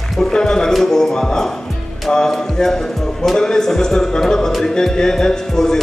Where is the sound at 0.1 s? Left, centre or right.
Centre.